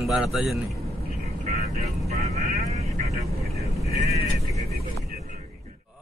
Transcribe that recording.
Barat aja nih. Kadang panas, kadang hujan. Tiba-tiba hujan lagi.